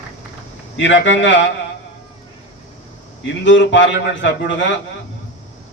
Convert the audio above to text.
ఈ రకంగా ఇందూరు పార్లమెంట్ సభ్యుడుగా.